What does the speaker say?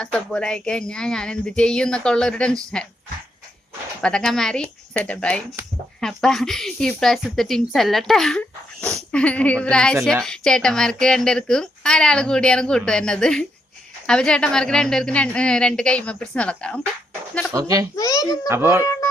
അവസ്ഥ പോലെ ആയി കഴിഞ്ഞാൽ ഞാൻ എന്ത് ചെയ്യും എന്നൊക്കെ ഉള്ള ഒരു ടെൻഷനായിരുന്നു. അപ്പൊ അതൊക്കെ മാറി സെറ്റപ്പായി. അപ്പൊ ഈ പ്രാവശ്യത്തെ ടീംസ് അല്ലട്ടാ, ഈ പ്രാവശ്യം ചേട്ടന്മാർക്ക് രണ്ടുപേർക്കും ഒരാൾ കൂടിയാണ് കൂട്ടുവരുന്നത്. അപ്പൊ ചേട്ടന്മാർക്ക് രണ്ടുപേർക്കും രണ്ട് കൈമ പിടിച്ച് നടക്കാം. ഓക്കെ, നടക്കും. ഓക്കെ, അപ്പോൾ.